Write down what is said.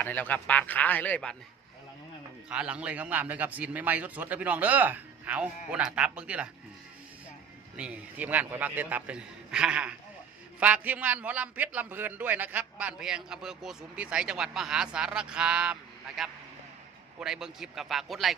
ให้แล้วครับ ปาดขาให้เลยบัดนี้ ขาหลังเลยงามๆเลยครับ สิ้นใหม่ๆสดๆเด้อพี่น้องเด้อ เอา โอ้ หน้าตับเบิ่งติล่ะ นี่ทีมงานข่อยมักได้ตับเลย ฝากทีมงานหมอลำเพชรลำเพลินด้วยนะครับ บ้านแพง อำเภอโกสุมพิสัย จังหวัดมหาสารคามนะครับ ผู้ใดเบิ่งคลิปก็ฝากกดไลค์